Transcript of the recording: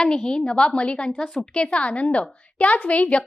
नवाब मलिकांचा सुटकेचा आनंद त्याचवेळी व्यक्त.